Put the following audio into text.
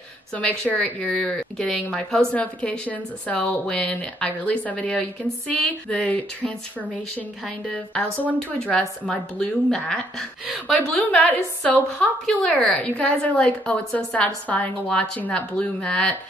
So make sure you're getting my post notifications so when I release that video, you can see the transformation kind of. I also wanted to address my blue mat. My blue mat is so popular. You guys are like, oh, it's so satisfying watching that blue mat.